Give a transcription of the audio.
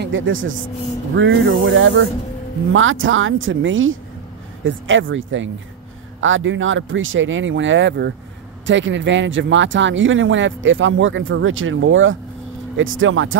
That this is rude or whatever. My time to me is everything. I do not appreciate anyone ever taking advantage of my time. Even if I'm working for Richard and Laura, it's still my time.